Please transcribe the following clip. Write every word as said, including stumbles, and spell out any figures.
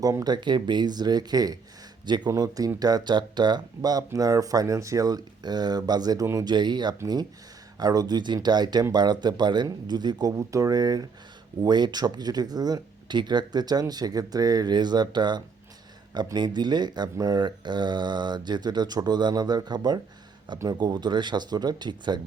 গমটাকে base রেখে যে কোনো তিনটা চারটা বা আপনার ফাইন্যান্সিয়াল বাজেট অনুযায়ী আপনি আরও দুই তিনটা আইটেম বাড়াতে পারেন। যদি কবুতরের ওয়েট সব কিছু ঠিক ঠিক রাখতে চান, সেক্ষেত্রে রেজাটা আপনি দিলে আপনার, যেহেতু এটা ছোটো দানাদার খাবার, আপনার কবুতরের স্বাস্থ্যটা ঠিক থাকবে।